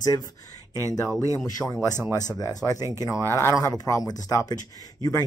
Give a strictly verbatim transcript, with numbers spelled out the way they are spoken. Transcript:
And uh, Liam was showing less and less of that. So I think, you know, I, I don't have a problem with the stoppage. Eubank.